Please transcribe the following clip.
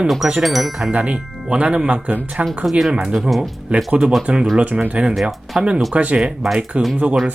녹화 실행은 간단히 원하는 만큼 창 크기를 만든 후 레코드 버튼을 눌러주면 되는데요. 화면 녹화 시에 마이크 음소거를